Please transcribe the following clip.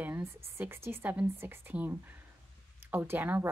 6716 Odana